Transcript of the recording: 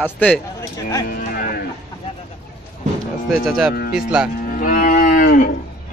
আস্তে আস্তে চাচা, পিছলা।